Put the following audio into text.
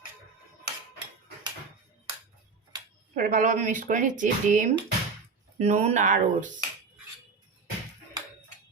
এবারে ভালোভাবে মিক্সড করে নিচ্ছি ডিম, নুন আর ওটস।